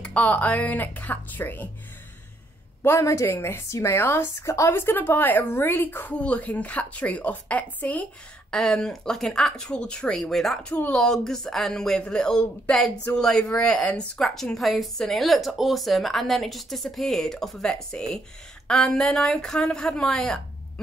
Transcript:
Our own cat tree. Why am I doing this, you may ask? I was going to buy a really cool looking cat tree off Etsy, like an actual tree with actual logs and with little beds all over it and scratching posts, and it looked awesome, and then it just disappeared off of Etsy. And then I kind of had my